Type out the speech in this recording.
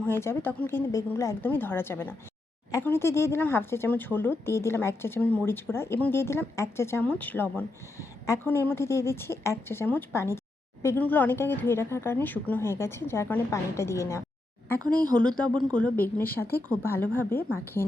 হয়ে যাবে, তখন কিন্তু বেগুনগুলো একদমই ধরা যাবে না। এখন এতে দিয়ে দিলাম হাফ চা চামচ হলুদ, দিয়ে দিলাম 1 চা চামচ মরিচ গুঁড়া এবং দিয়ে দিলাম 1 চা চামচ লবণ। এখন এর মধ্যে দিয়ে দিচ্ছি 1 চা চামচ পানি। বেগুনগুলো অনেক আগে ধুয়ে রাখার কারণে শুকনো হয়ে গেছে, যার কারণে পানিটা দিয়ে নেওয়া। এখন এই হলুদ লবণগুলো বেগুনের সাথে খুব ভালোভাবে মাখিয়ে।